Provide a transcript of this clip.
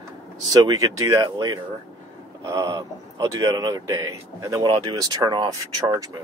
So we could do that later. I'll do that another day. And then what I'll do is turn off charge mode.